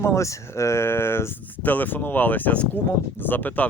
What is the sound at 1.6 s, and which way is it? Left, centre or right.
Speech, left.